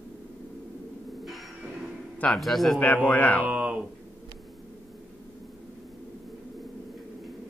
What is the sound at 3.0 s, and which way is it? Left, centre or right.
Speech, centre.